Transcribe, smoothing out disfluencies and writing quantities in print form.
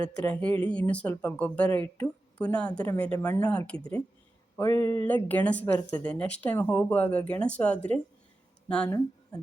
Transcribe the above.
ಹತ್ರ ಹೇಳಿ ಇನ್ನು ಸ್ವಲ್ಪ ಗೊಬ್ಬರ ಇಟ್ಟು ಪುನಃ ಅದರ ಮೇಲೆ ಮಣ್ಣು ಹಾಕಿದರೆ ಒಳ್ಳೆ ಗೆಣಸು ಬರ್ತದೆ. ನೆಕ್ಸ್ಟ್ ಟೈಮ್ ಹೋಗುವಾಗ ಗೆಣಸು ಆದರೆ ನಾನು.